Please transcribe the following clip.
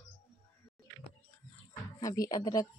अभी अदरक।